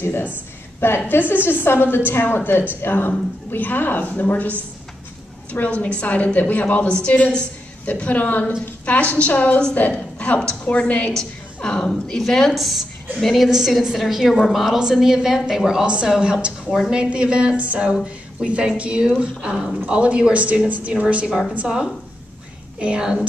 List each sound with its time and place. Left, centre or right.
0.0 s a woman's voice: left; by 12.2 s centre
12.2 s a woman's voice: centre
15.8 s a woman's voice: right